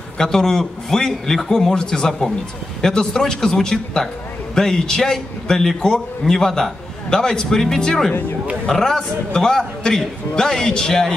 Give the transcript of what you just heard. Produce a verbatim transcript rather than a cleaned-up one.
Которую вы легко можете запомнить. Эта строчка звучит так. Да и чай далеко не вода. Давайте порепетируем. Раз, два, три. Да и чай.